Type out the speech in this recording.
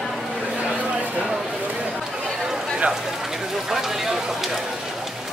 Mira, ¿quieres un?